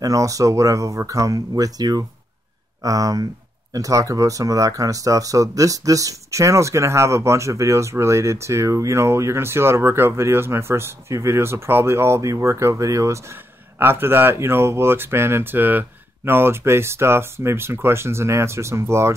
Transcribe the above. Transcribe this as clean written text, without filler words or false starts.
and also what I've overcome with you, and talk about some of that kind of stuff. So this channel is going to have a bunch of videos related to, you know, you're going to see a lot of workout videos. My first few videos will probably all be workout videos. After that, you know, we'll expand into knowledge-based stuff, maybe some questions and answers, some vlogs.